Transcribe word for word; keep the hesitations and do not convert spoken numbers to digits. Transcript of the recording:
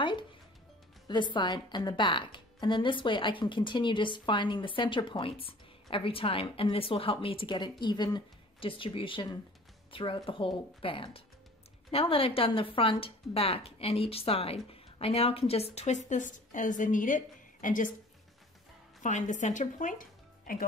This side, and the back. And then this way I can continue just finding the center points every time, and this will help me to get an even distribution throughout the whole band. Now that I've done the front, back, and each side, I now can just twist this as I need it and just find the center point and go.